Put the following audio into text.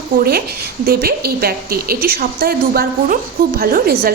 করে দেবে এই প্যাকটি। এটি সপ্তাহে দুবার করুন, খুব ভালো রেজাল্ট।